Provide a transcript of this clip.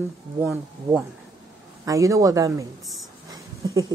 111. And you know what that means.